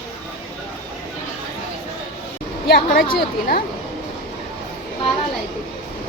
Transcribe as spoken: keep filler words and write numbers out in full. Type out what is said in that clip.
ही अकराची होती ना? बाराला येते.